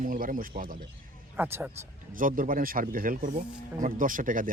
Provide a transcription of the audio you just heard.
মঙ্গলবারে মোষ পাওয়া যাবে। আচ্ছা আচ্ছা। যতদূর পারি আমি সার্বিক হেল্প করবো, আমাকে 10টা টাকা দিয়ে।